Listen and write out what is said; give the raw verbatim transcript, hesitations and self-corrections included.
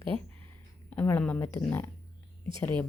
വിളമ്പാൻ പറ്റുന്ന ചെറിയ.